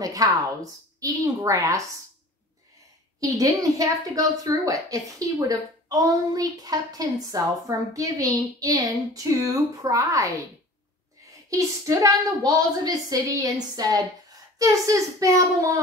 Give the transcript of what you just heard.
The cows, eating grass. He didn't have to go through it if he would have only kept himself from giving in to pride. He stood on the walls of his city and said, "This is Babylon.